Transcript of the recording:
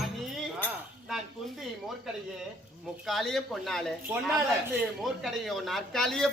நான் குந்தி மோர்க்கடையே முக்காலியே பொன்னாலே பொன்னாலே. மோர்க்கடையோ நாற்காலியே.